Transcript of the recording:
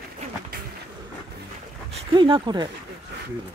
低いな、これ。